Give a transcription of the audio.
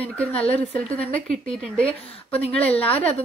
എനിക്കൊരു നല്ല റിസൾട്ട് തന്നെ കിട്ടിയിട്ടുണ്ട്. അപ്പോൾ നിങ്ങളെല്ലാവരും അത്